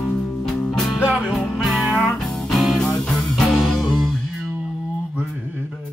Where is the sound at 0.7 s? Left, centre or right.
Centre.